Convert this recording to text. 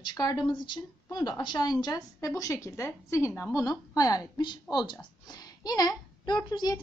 Çıkardığımız için bunu da aşağı ineceğiz ve bu şekilde zihinden bunu hayal etmiş olacağız. Yine 470.